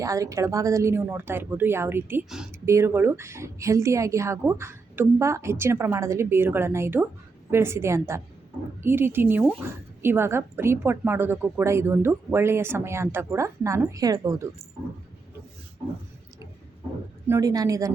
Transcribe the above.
ಆದರೆ ಕೆಳಭಾಗದಲ್ಲಿ ನೀವು ನೋಡ್ತಾ ಇರ್ಬೋದು ಯಾವ ರೀತಿ ಬೇರುಗಳು ಹೆಲ್ದಿಯಾಗಿ ಹಾಗೂ ತುಂಬ ಹೆಚ್ಚಿನ ಪ್ರಮಾಣದಲ್ಲಿ ಬೇರುಗಳನ್ನು ಇದು ಬೆಳೆಸಿದೆ ಅಂತ. ಈ ರೀತಿ ನೀವು ಇವಾಗ ರೀಪಾಟ್ ಮಾಡೋದಕ್ಕೂ ಕೂಡ ಇದೊಂದು ಒಳ್ಳೆಯ ಸಮಯ ಅಂತ ಕೂಡ ನಾನು ಹೇಳ್ಬೋದು. ನೋಡಿ, ನಾನು ಇದನ್ನು.